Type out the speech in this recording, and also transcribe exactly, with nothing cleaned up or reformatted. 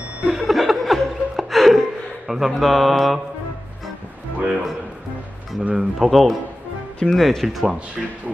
감사합니다. 뭐예요 오늘? 오늘은 더그아웃 팀 내 질투왕. 질투.